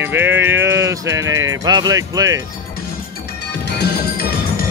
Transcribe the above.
Various in a public place.